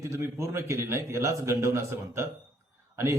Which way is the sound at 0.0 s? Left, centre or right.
Right.